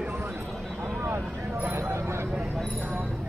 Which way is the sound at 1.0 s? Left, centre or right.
Right.